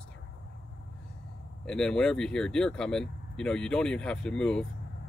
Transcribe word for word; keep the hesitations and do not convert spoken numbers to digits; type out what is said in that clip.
And then whenever you hear a deer coming, you know, you don't even have to move.